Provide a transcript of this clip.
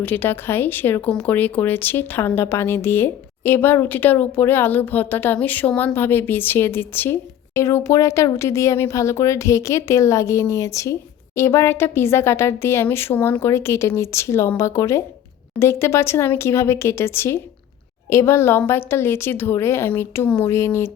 রুটিটা খাই সেরকম করেই করেছি ঠান্ডা পানি দিয়ে। এবার রুটিটার উপরে আলু ভর্তাটা আমি সমানভাবে বিছিয়ে দিচ্ছি। এর উপরে একটা রুটি দিয়ে আমি ভালো করে ঢেকে তেল লাগিয়ে নিয়েছি। এবার একটা পিৎজা কাটার দিয়ে আমি সমান করে কেটে নিচ্ছি লম্বা করে। দেখতে পাচ্ছেন আমি কিভাবে কেটেছি। এবার লম্বা একটা লেচি ধরে আমি একটু মুড়িয়ে নিচ্ছি।